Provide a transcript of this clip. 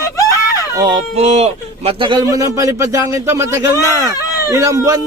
Opo. Matagal mo nang palipadangin to, matagal na. Ilang buwan.